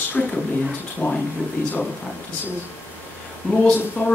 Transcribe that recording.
Inextricably intertwined with these other practices. Law's authority.